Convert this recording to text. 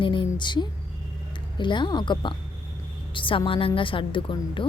నుంచి ఇలా ఒక సమానంగా సర్దుకుంటూ.